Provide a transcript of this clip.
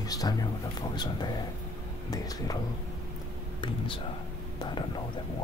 This time you're gonna focus on these little pins. I don't know the.